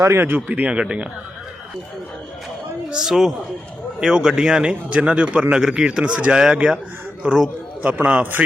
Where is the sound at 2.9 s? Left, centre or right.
Centre.